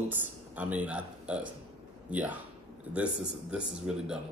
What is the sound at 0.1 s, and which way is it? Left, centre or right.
A man's voice, centre.